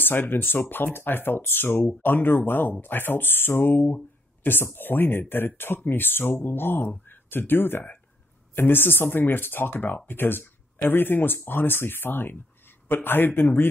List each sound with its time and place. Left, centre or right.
0.0 s speech: left